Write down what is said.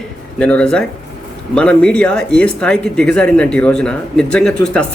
నేను రజాక్. మన మీడియా ఏ స్థాయికి దిగజారిందంటే ఈ రోజున నిజంగా చూస్తే.